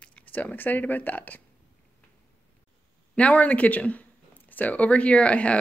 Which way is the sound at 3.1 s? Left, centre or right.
Centre.